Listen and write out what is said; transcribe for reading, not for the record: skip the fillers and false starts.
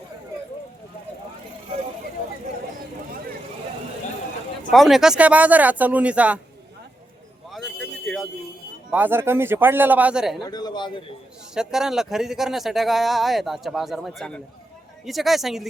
पाहुणे, कस काय बाजार आहे आजचा लोणीचा? बाजार कमीच आहे अजून. बाजार कमीच आहे, पडलेला बाजार आहे ना? पडेला बाजार आहे. शेतकऱ्यांना खरेदी करण्यासाठी गाय आहेत आजच्या बाजारामध्ये चांगल्या. हिचे काय सांगितली?